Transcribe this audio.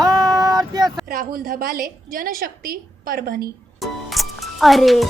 Rahul Dhabale, Janshakti, Parbhani. अरे.